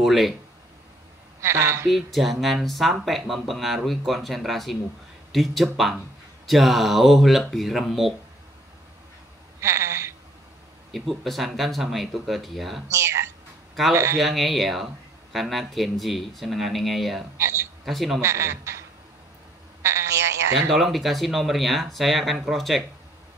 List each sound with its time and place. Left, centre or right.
0.0 s speech: centre
1.4 s speech: right
1.9 s speech: centre
9.6 s a sound: right
10.9 s speech: centre
14.2 s speech: centre
17.4 s a man's voice: right
17.8 s speech: centre
18.2 s speech: right
19.8 s a sound: right
20.7 s speech: centre